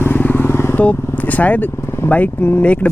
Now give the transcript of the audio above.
तो शायद bike necked.